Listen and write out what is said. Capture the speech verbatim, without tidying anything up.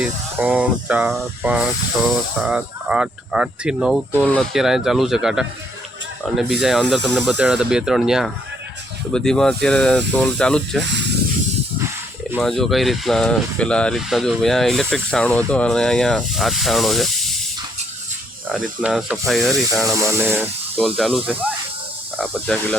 ત્રણ, ચાર, પાંચ, છ, સાત, આઠ, આઠથી નવ તોલ અત્યારે અહીં ચાલુ છે કાંટા. અને બીજા અંદર તમને બતાવ્યા હતા બે ત્રણ ત્યાં, તો બધીમાં અત્યારે તોલ ચાલુ જ છે. એમાં જો કઈ રીતના પેલા આ રીતના જો અહીંયા ઇલેક્ટ્રિક સાણો હતો અને અહીંયા હાથ સાણો છે. આ રીતના સફાઈ કરી સાણામાં અને તોલ ચાલુ છે. આ પચાસ કિલો.